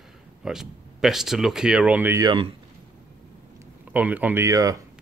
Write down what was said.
It's best to look here on the